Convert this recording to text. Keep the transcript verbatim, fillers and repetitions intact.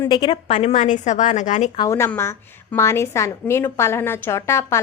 దగ్గర పని మానేసావా అనగానే, అవునమ్మా మానేశాను, నేను పలానా చోట.